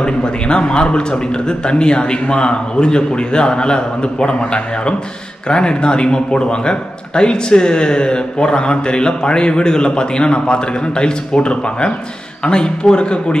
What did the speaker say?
அப்படின்னு பார்த்தீங்கன்னா மார்பிள்ஸ் அப்படின்றது தண்ணியை அதிகமாக உறிஞ்சக்கூடியது. அதனால் அதை வந்து போட மாட்டாங்க யாரும். கிரானைட் தான் அதிகமாக போடுவாங்க. டைல்ஸு போடுறாங்களான்னு தெரியல. பழைய வீடுகளில் பார்த்தீங்கன்னா நான் பார்த்துருக்கிறேன் டைல்ஸ் போட்டிருப்பாங்க. ஆனால் இப்போ இருக்கக்கூடிய